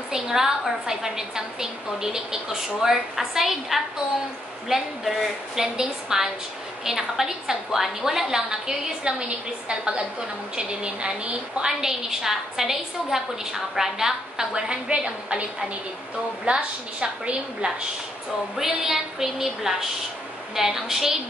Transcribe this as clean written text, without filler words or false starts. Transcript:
Something ra or 500 something to, dili kay ko sure. Aside atong blender, blending sponge, kay nakapalit sad ko ani, wala lang, na curious lang mi ni Crystal pag adto na mong Chedelin ani. Kuan day ni siya, sa Daiso gihapon ni siya nga product, tag 100 among palit ani didto. Blush ni siya, cream blush. So brilliant creamy blush. Then ang shade